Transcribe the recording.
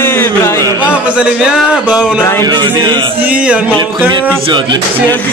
Ibrahim. Ça va, vous allez bien? Bah, on a ici, un Le premier épisode, le premier.